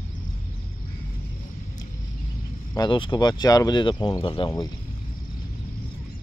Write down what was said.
मैं तो उसके बाद 4 बजे तक फ़ोन कर रहा हूँ भाई।